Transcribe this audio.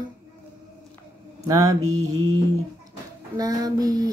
Nabihi. Nabi.